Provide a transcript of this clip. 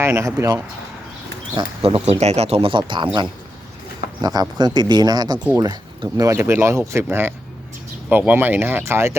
ได้นะครับพี่น้อง สนอกสนใจก็โทรมาสอบถามกัน นะครับ เครื่องติดดีนะฮะทั้งคู่เลย ไม่ว่าจะเป็น160นะฮะ ออกมาใหม่นะฮะขาย